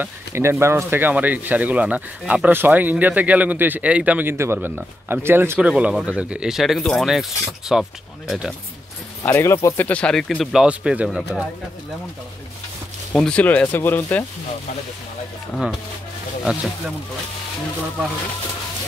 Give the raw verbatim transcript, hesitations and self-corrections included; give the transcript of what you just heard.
Indian Benaras থেকে আমার এই শাড়িগুলো আনা। আপনারা স্বয়ং ইন্ডিয়াতে গেলে কিন্তু এই দামে কিনতে পারবেন না, আমি চ্যালেঞ্জ করে বললাম আপনাদেরকে। এই শাড়িটা কিন্তু অনেক সফট এটা। আর এগুলো প্রত্যেকটা শাড়ির কিন্তু ব্লাউজ পেয়ে যাবেন আপনারা। লেমন কালার কোন ছিল এসে পরে মধ্যে? হ্যাঁ আচ্ছা, lemon colour, lemon colour পার হবে।